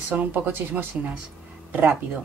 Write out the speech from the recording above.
Son un poco chismosinas. Rápido.